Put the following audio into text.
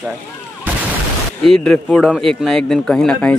ई driftwood हम एक ना एक दिन कहीं ना कहीं।